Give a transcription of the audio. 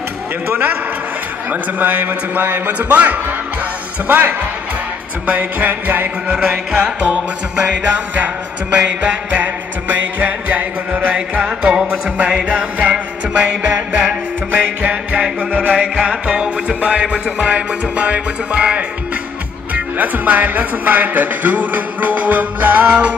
เตรียมตัวนะ มันทำไมมันทำไมมันทำไม ทำไม ทำไมแขนใหญ่คนอะไรขาโตมันทำไมดำดำทำไมแบนแบนทำไมแขนใหญ่คนอะไรขาโตมันทำไมดำดำทำไมแบนแบนทำไมแขนใหญ่คนอะไรขาโตมันทำไมมันทำไมมันทำไมมันทำไม แล้วทำไมแล้วทำไมแต่ดูรวมๆแล้ว